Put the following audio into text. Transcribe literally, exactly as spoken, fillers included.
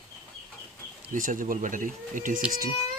Rechargeable battery eighteen sixty.